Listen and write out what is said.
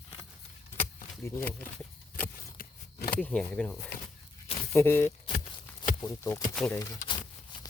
ดินยัง ดินคือแห้งเลยพี่น้อง ฝนตกจั่งใด